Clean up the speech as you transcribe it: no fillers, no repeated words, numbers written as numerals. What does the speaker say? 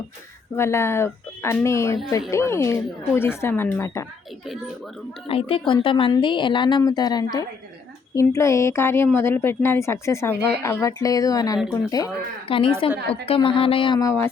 వాళ్ళ అన్నీ పెట్టి పూజిస్తామన్నమాట. అయితే కొంతమంది ఎలా నమ్ముతారంటే, ఇంట్లో ఏ కార్యం మొదలుపెట్టినా అది సక్సెస్ అవ్వట్లేదు అని అనుకుంటే కనీసం ఒక్క మహాలయ అమావాస్య.